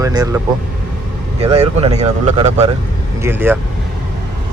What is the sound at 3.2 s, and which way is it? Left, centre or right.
Speech, centre.